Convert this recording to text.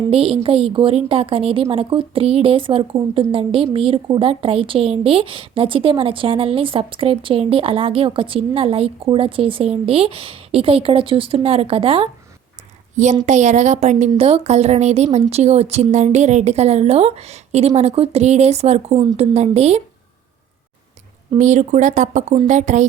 ఇంకా ఈ గోరింటాకు అనేది మనకు 3 డేస్ వరకు ఉంటుందండి. మీరు కూడా ట్రై చేయండి. నచ్చితే మన ఛానల్ని సబ్స్క్రైబ్ చేయండి. అలాగే ఒక చిన్న లైక్ కూడా చేసేయండి. ఇక ఇక్కడ చూస్తున్నారు కదా, ఎంత ఎర్రగా పండిందో, కలర్ అనేది మంచిగా వచ్చిందండి రెడ్ కలర్లో. ఇది మనకు 3 డేస్ వరకు ఉంటుందండి. మీరు కూడా తప్పకుండా ట్రై.